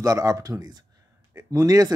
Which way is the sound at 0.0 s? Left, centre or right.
Right.